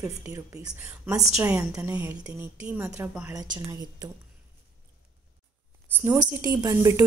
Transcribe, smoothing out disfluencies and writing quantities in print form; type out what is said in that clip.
50 rupees. Must try ಅಂತಲೇ ಹೇಳ್ತೀನಿ. Tea ಮಾತ್ರ ಬಹಳ ಚೆನ್ನಾಗಿತ್ತು. ಸ್ನೋ ಸಿಟಿ ಬಂದುಬಿಟ್ಟು.